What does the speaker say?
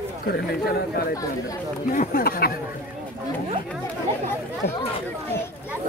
2 నిమిషాలు కాలవుతుంది.